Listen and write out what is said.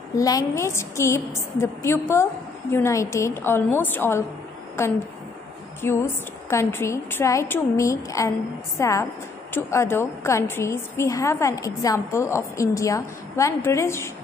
Language keeps the people united. Almost all confused country try to make and sell to other countries. We have an example of India. When British